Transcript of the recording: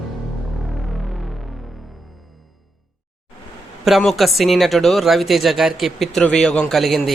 ప్రముఖ సినీ నటుడు రవితేజ గారికి పితృవియోగం కలిగింది.